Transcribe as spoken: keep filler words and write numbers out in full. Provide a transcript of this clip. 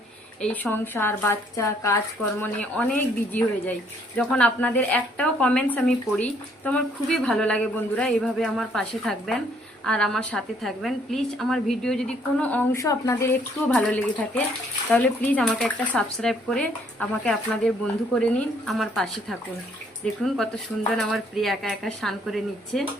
এই সংসার, বাচ্চা, কাজকর্ম নিয়ে অনেক বিজি হয়ে যাই। যখন আপনাদের একটাও কমেন্টস আমি পড়ি তো আমার খুবই ভালো লাগে। বন্ধুরা, এইভাবে আমার পাশে থাকবেন আর আমার সাথে থাকবেন প্লিজ। আমার ভিডিও যদি কোনো অংশ আপনাদের একটুও ভালো লেগে থাকে তাহলে প্লিজ আমাকে একটা সাবস্ক্রাইব করে আমাকে আপনাদের বন্ধু করে নিন, আমার পাশে থাকুন। দেখুন কত সুন্দর আমার প্রিয়া একা একা স্নান করে নিচ্ছে।